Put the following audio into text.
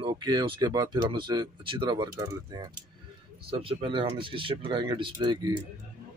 Okay है, उसके बाद फिर हम इसे अच्छी तरह वर्क कर लेते हैं। सबसे पहले हम इसकी स्ट्रिप लगाएंगे डिस्प्ले की।